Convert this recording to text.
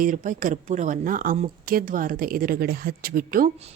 ರೂಪಾಯಿ ಕರ್ಪೂರವನ್ನು ಆ ಮುಖ್ಯ ದ್ವಾರದ ಎದುರುಗಡೆ ಹಚ್ಚಿಬಿಟ್ಟು.